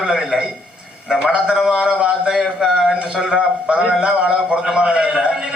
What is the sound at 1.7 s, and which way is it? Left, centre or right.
Speech, right.